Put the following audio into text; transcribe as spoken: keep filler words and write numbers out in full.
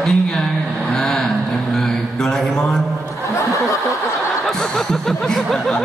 นี่ไงอ่าเต็มเลย โดราเอมอน